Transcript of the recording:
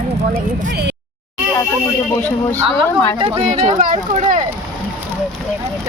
এখন এই যে বসে বসে মার্কেটিং চলছে।